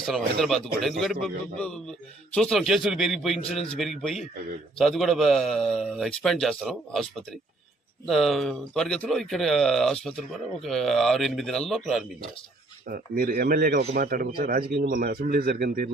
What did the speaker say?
హైదరాబాద్ కూడా, ఎందుకంటే చూస్తున్నాం కేసులు పెరిగిపోయి, ఇన్సూరెన్స్ పెరిగిపోయి, సో అది కూడా ఎక్స్పాండ్ చేస్తున్నాం ఆసుపత్రి. త్వరితగతిలో ఇక్కడ ఆసుపత్రి కూడా ఒక 6-8 నెలల్లో ప్రారంభించేస్తాం. మీరు ఎమ్మెల్యేగా ఒక మాట అడగచ్చు, రాజకీయంగా మొన్న అసెంబ్లీ జరిగిన తీరు.